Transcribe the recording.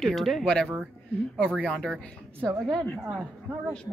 Do it today. Whatever, over yonder. So again, Mount Rushmore.